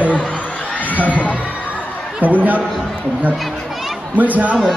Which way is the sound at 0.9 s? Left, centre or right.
Left.